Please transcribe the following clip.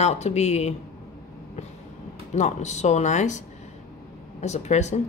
Out to be not so nice as a person.